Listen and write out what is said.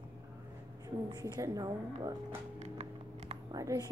She said no, but why does she?